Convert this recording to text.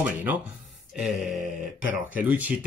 Meno, però che lui ci